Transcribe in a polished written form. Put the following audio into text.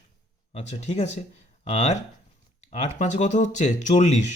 আচ্ছা ঠিক আছে, আর 8 5 কত হচ্ছে? 40।